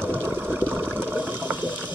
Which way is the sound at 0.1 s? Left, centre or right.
Right.